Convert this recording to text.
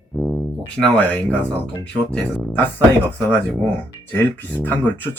오키나와 여행 가서 돈키호테에서 닷사이가 없어가지고 제일 비슷한 걸.